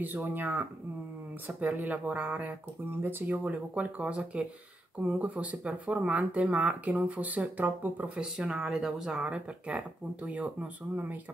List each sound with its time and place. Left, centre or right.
0.0 s speech: right
8.4 s speech: centre